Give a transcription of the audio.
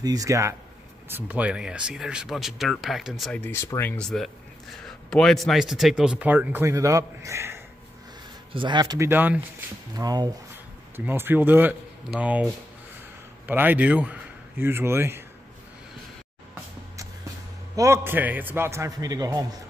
These got some play in it. Yeah, see, there's a bunch of dirt packed inside these springs that, boy, it's nice to take those apart and clean it up. Does it have to be done? No. Do most people do it? No. But I do, usually. Okay, it's about time for me to go home.